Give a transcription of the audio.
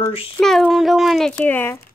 No, the one that you have.